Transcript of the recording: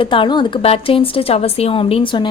எடுத்தாலும் அதுக்கு back chain stitch அவசியம் அப்படின்னு சொன்னேன்.